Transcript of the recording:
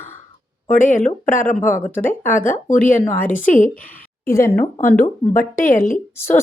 ಒಡೆಯಲು ಪ್ರಾರಂಭವಾಗುತ್ತದೆ. ಆಗ ಉರಿಯನ್ನು ಆರಿಸಿ ಇದನ್ನು ಒಂದು ಬಟ್ಟೆಯಲ್ಲಿ.